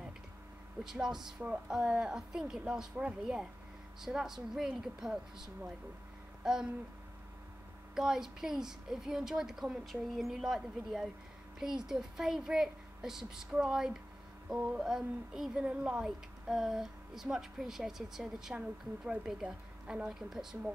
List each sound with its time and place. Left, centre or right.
0.8 s speech: centre
6.4 s a sound: centre
7.9 s speech: centre
14.5 s mantra: centre
14.8 s speech: centre